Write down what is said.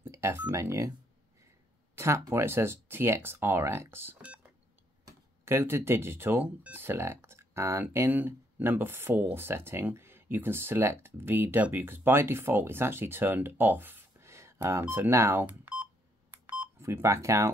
The F menu, tap where it says TXRX, go to digital, select, and in number 4 setting, you can select VW, because by default it's actually turned off. So now, if we back out,